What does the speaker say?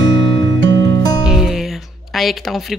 Aí aqui tá um frigorífico.